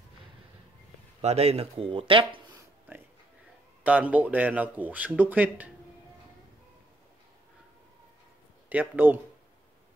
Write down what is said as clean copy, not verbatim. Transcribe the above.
Và đây là củ tép. Đấy. Toàn bộ đều là củ xương đúc hết. Tép đôm.